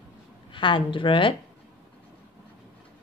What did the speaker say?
100.